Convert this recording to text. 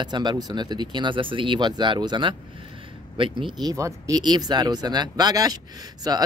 December 25-én, az lesz az évadzáró zene. Vagy mi? Évad? Évzáró zene. Vágás! Szóval.